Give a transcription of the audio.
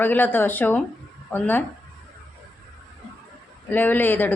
പുറകിലത്തെ വശവും ഒന്ന് ലെവൽ ചെയ്തെടുക്കുക.